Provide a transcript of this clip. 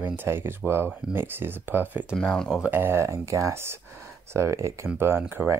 Intake as well. It mixes the perfect amount of air and gas so it can burn correctly.